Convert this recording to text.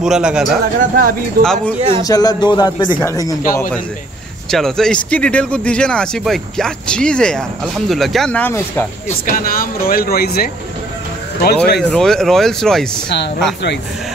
बुरा लगा था। लग रहा था, अभी दो अब इंशाल्लाह दो दांत पे दिखा देंगे इनको वापस से। चलो तो इसकी डिटेल को दीजिए ना आसिफ भाई, क्या चीज़ है यार, अल्हम्दुलिल्लाह। क्या नाम है इसका? इसका नाम रॉयल रॉयस है। Royals Royce. हाँ, रॉयल्स रॉयस।